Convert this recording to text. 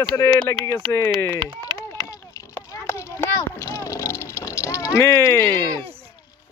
রে, লেগে গেছে। মিস।